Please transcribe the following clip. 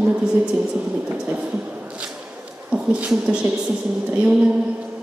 Immer diese 10 cm treffen. Auch nicht zu unterschätzen sind die Drehungen.